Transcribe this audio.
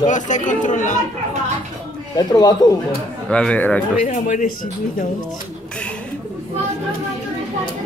Lo stai controllando? Hai trovato uno? Vabbè, ecco. Vediamo i residui dolci.